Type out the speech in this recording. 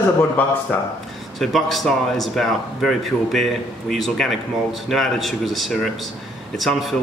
About Buckstar. So Buckstar is about very pure beer. We use organic malt, no added sugars or syrups. It's unfiltered.